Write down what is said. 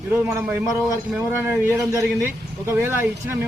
ఈరోజు మనం ఎంఆర్ఓ గారికి మెమోరాండం ఇవ్వడం జరిగింది. ఒకవేళ ఇచ్చిన